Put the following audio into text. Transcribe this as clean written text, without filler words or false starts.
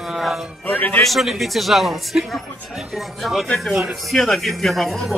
Прошу любить и жаловать. Вот эти вот все напитки я попробовал.